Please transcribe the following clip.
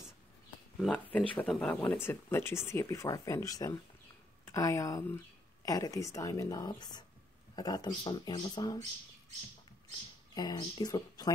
I'm not finished with them, but I wanted to let you see it before I finish them. I added these diamond knobs. I got them from Amazon. And these were plain.